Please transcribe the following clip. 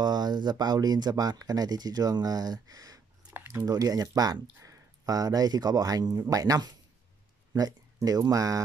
Japan, Japan. Cái này thì thị trường nội địa Nhật Bản. Và đây thì có bảo hành 7 năm. Đấy, nếu mà.